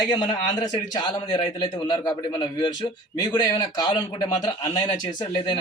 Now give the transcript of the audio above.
అలాగే మన ఆంధ్ర సైడ్ చాలా మంది రైతులు అయితే ఉన్నారు కాబట్టి మన వ్యూవర్స్ మీకు కూడా ఏమైనా కావాలనుకుంటే మాత్రం అన్నైనా చేస్తారు, లేదైనా.